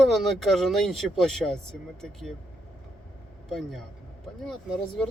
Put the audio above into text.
Вона каже, на іншій площадці. Ми такі: "Понятно, понятно", розвернулися.